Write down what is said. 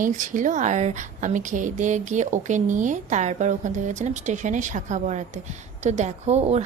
ছিল। আর আমি খেয়ে দিয়ে গিয়ে ওকে নিয়ে তারপর ওখান থেকে গেছিলাম স্টেশনে শাখা পড়াতে। তো দেখো ওর।